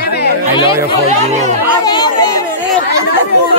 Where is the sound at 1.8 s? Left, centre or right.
Centre.